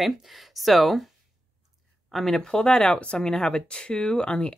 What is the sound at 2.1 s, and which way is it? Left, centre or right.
Speech, centre.